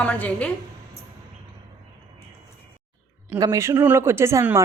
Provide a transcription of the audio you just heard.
Comment చేయండి. ఇంకా machine రూమ్లోకి వచ్చేసాను అనమాట.